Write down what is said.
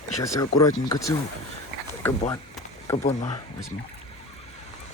Сейчас я аккуратненько цього кабана возьму.